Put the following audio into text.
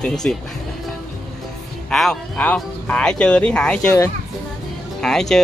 ถึง 10เอาหายเจอที่หายเจอ หายเจอ